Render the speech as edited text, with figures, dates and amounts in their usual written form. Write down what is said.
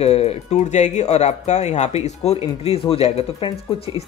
टूट जाएगी और आपका यहाँ पे स्कोर इंक्रीज हो जाएगा। तो फ्रेंड्स कुछ इस